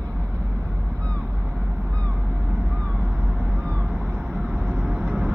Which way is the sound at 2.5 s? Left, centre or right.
Centre.